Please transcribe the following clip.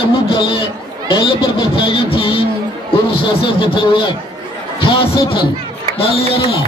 Mugale ee la barbar taagan tihiin urur siyaasadeedka Talawadaag, khaasatan dhallinyarada.